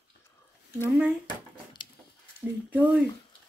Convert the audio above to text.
Năm nay đi chơi.